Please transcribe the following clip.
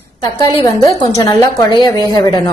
தக்காளி வந்து கொஞ்சம் நல்லா குழைய வேக விடணும்.